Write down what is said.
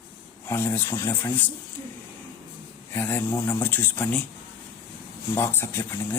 All the best, good luck friends. ஏதாவது மூணு number choose பண்ணி பாக்ஸ் அப்ளை பண்ணுங்கள்.